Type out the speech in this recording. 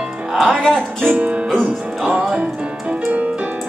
I got to keep moving on.